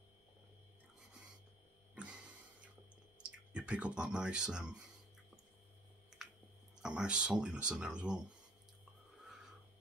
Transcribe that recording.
You pick up that nice saltiness in there as well.